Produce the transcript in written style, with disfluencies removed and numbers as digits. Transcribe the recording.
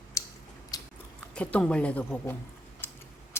개똥벌레도 보고.